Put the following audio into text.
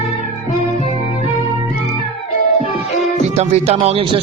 Witam, witam, ogień.